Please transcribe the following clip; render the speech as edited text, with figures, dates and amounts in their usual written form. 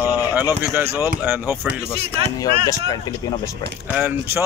I love you guys all and hope for you the best. And your best friend, Filipino best friend. And.